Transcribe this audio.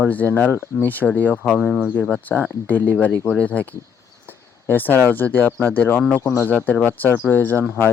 Original মিশরীয় Fayoumi মুরগির বাচ্চা ডেলিভারি করে থাকি। এছাড়াও যদি আপনাদের অন্য কোনো জাতের বাচ্চার প্রয়োজন হয়।